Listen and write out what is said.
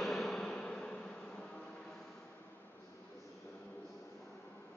Das ist nicht das, was ich haben will.